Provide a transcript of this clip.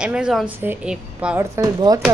Amazon से एक parcel बहुत।